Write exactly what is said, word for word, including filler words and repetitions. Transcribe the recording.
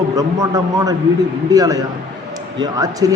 பிரம்மாண்டமான வீடு இந்தியாலையா? ஏ ஆச்சரியம்.